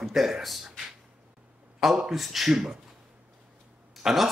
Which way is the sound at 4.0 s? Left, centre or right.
Centre.